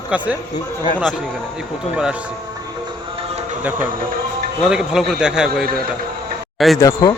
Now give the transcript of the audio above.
কাছে, কখনো আসিনি এখানে, এই প্রথমবার আসছি। দেখো একবার, তোমাদেরকে ভালো করে দেখায় একবার এই জায়গাটা। গাইস দেখো।